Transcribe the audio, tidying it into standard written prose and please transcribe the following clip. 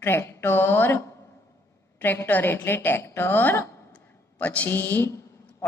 Tractor, tractor એટલે tractor. પછી.